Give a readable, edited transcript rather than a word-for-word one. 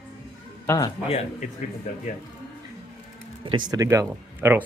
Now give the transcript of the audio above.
Ah, yeah, it's written there, yeah. Cresta de Gallo.